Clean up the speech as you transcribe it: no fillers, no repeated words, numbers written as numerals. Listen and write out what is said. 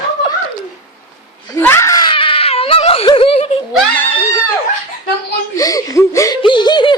น้ำมนต์ ผี